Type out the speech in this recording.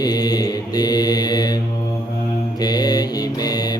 Lokaṅgehi me